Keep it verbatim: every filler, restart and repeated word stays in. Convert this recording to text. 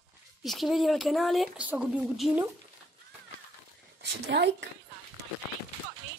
Iscrivetevi al canale, sto con mio cugino. Lasciate like.